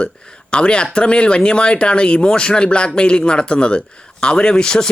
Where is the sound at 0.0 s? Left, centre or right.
Left.